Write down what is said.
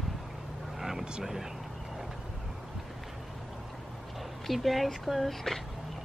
I want this right here. Keep your eyes closed.